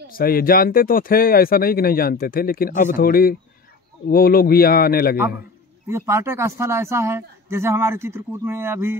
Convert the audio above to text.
सही है, जानते तो थे, ऐसा नहीं कि नहीं जानते थे, लेकिन अब थोड़ी वो लोग भी यहाँ आने लगे हैं। ये पर्यटक स्थल ऐसा है जैसे हमारे चित्रकूट में अभी।